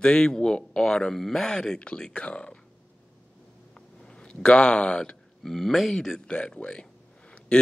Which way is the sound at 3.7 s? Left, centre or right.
Centre.